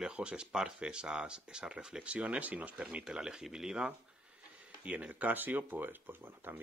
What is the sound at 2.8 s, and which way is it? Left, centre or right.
Speech, centre.